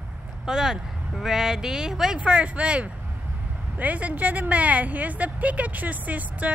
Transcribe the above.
Hold on. Ready? Wave first, wave. Ladies and gentlemen, here's the Pikachu sister.